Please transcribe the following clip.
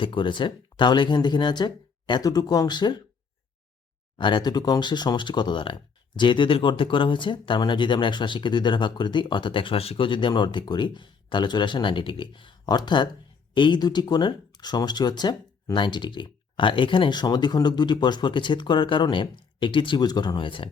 করেছে। তাহলে এখানে দেখে নেওয়া যাক এতটুকু অংশের আর এতটুকু অংশের সমষ্টি কত দাঁড়ায়। যেহেতু এদেরকে অর্ধেক করা হয়েছে, তার মানে যদি আমরা 180কে 2 দ্বারা ভাগ করে দিই, অর্থাৎ 180কেও যদি আমরা অর্ধেক করি তাহলে চলে আসে 90 ডিগ্রি। অর্থাৎ এই দুটি কোণের সমষ্টি হচ্ছে 90 ডিগ্রি। আর এখানে সমদ্বিখণ্ডক দুটি পরস্পরকে ছেদ করার কারণে একটি ত্রিভুজ গঠন হয়েছে।